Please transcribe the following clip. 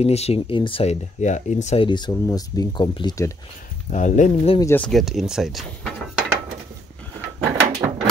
Finishing inside. Yeah, inside is almost being completed. Let me just get inside.